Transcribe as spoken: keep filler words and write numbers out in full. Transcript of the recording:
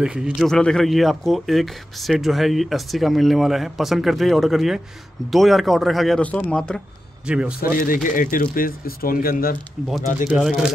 देखिए ये जो फिलहाल देख रहे हैं ये आपको एक सेट जो है ये अस्सी का मिलने वाला है। पसंद करते ही ऑर्डर करिए। दो हज़ार का ऑर्डर रखा गया दोस्तों मात्र। जी भैया उसके बाद सर ये देखिए eighty rupees stone के अंदर राधे बहुत ही प्यारा। कृष्णा वाला।